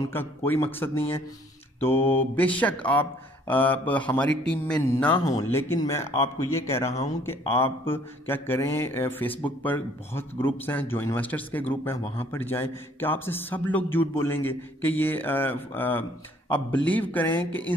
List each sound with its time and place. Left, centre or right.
0.0 s a man's voice: centre
0.9 s speech: centre
2.0 s a man's voice: centre